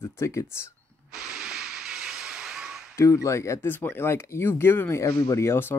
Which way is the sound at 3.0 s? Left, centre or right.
Left.